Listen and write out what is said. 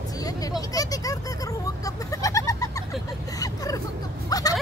Iki keruwekep. Keruwekep.